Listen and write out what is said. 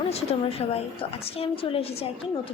আছো তোমরা সবাই? তো আজকে আমি চলে এসেছি একটি নতুন।